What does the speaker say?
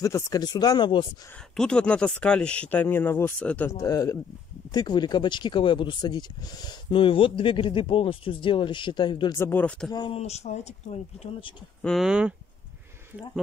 Вытаскали сюда навоз. Тут вот натаскали, считай, мне навоз этот, тыквы или кабачки, кого я буду садить. Ну и вот две гряды полностью сделали, считай, вдоль заборов-то. Я ему нашла эти, кто они, плетеночки. Да? Ну,